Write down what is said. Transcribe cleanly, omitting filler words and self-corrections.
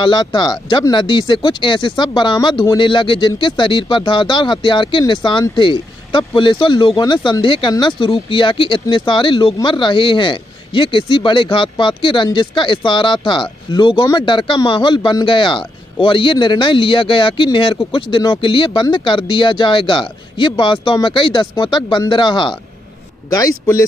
डाला था। जब नदी से कुछ ऐसे शव बरामद होने लगे जिनके शरीर पर धारदार हथियार के निशान थे, तब पुलिस और लोगों ने संदेह करना शुरू किया कि इतने सारे लोग मर रहे हैं, ये किसी बड़े घातपात की रंजिश का इशारा था। लोगों में डर का माहौल बन गया और ये निर्णय लिया गया कि नहर को कुछ दिनों के लिए बंद कर दिया जाएगा। ये वास्तव में कई दशकों तक बंद रहा। Guys, police.